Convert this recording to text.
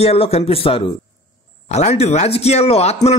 రాజకీయాల్లో కనిపిస్తారు. అలాంటి రాజకీయాల్లో ఆత్మలను